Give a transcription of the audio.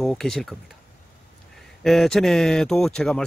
계실 겁니다. 전에도 제가